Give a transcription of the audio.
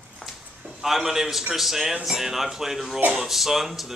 Hi, my name is Chris Sands, and I play the role of Son to the